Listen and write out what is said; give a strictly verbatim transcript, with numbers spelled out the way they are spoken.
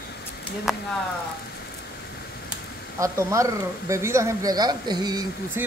Vienen a, a tomar bebidas embriagantes e inclusive.